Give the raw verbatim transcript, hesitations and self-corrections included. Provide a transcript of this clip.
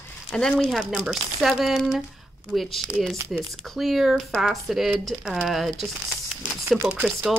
And then we have number seven, which is this clear faceted, uh, just simple crystal.